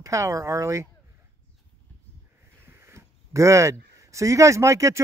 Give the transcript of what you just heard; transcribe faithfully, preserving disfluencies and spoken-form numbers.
Power, Arlie. Good. So you guys might get to